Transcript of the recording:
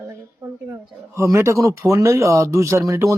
Phone কিভাবে চালাবে? মেয়েটা কোনো ফোন নেই, 2-4 মিনিটের মধ্যে।